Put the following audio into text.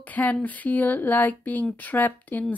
Can feel like being trapped in